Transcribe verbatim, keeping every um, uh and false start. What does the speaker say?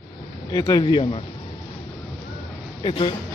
Это Вена. Это